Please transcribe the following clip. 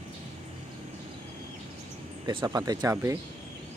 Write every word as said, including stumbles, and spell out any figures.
Desa Pantai Cabe.